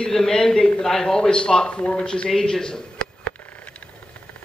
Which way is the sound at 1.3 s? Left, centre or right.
Left.